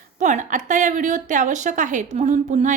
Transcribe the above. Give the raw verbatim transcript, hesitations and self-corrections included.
पण आत्ता या व्हिडिओत ते आवश्यक आहेत म्हणून पुन्हा.